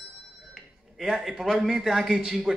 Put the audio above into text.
E probabilmente anche i 5.